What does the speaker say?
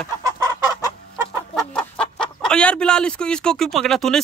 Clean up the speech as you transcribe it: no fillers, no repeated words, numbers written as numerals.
और यार बिलाल इसको क्यों पकड़ा तूने?